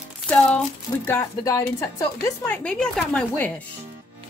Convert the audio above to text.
So we've got the guiding touch. So this might, maybe I got my wish.